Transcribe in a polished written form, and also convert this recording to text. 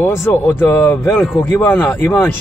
Jozo od velikog Ivana, Ivančića.